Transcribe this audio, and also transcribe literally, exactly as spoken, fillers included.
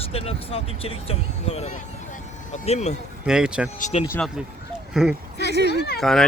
Çitlerin arkasına atlayıp içeri gideceğim bununla beraber. Atlayayım mı? Neye gideceksin? Çitlerin içine atlayayım. Kaan.